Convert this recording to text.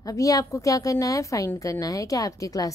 अभी आपको क्या करना है, फाइंड करना है कि आपके क्लास।